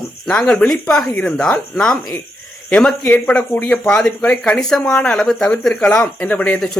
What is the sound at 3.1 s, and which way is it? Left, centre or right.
A man's voice, centre.